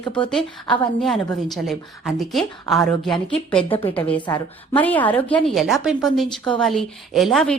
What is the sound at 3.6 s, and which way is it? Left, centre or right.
Speech, centre.